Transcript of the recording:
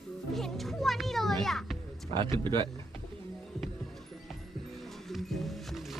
เห็นทั่วนี่เลยอ่ะ ปลาขึ้นไปด้วย